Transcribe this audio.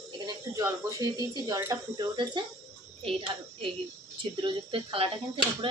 এখানে একটু জল বসিয়ে দিয়েছি, জলটা ফুটে উঠেছে। এই ছিদ্রযুক্ত থালাটা কিন্তু এর উপরে।